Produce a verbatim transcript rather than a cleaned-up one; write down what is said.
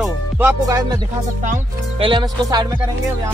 तो आपको गाइस मैं दिखा सकता हूँ। पहले हम इसको साइड में करेंगे।